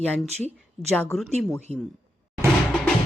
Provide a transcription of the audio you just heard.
यांची जागृती मोहीम.